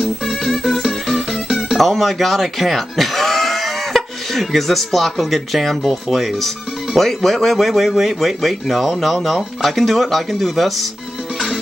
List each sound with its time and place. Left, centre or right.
0.0 s music: centre
1.5 s speech: centre
11.3 s music: centre